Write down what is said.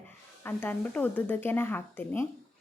ಅಂತ ಅಂದ್ಬಿಟ್ಟು ಉದ್ದುದ್ದಕ್ಕೇ ಹಾಕ್ತೀನಿ.